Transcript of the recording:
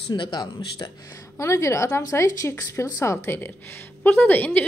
Üstündə qalmışdı. Ona görə adam sayı 2x plus 6 eləyir. Burada da indi.